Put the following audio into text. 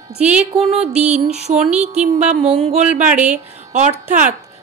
যে কোনো দিন শনি কিংবা মঙ্গলবারে, অর্থাৎ